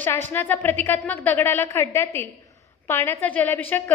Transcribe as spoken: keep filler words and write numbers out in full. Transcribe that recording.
शासनाचा प्रतिकात्मक दगडाला खड्ड्यातील पाण्याचा जलाभिषेक.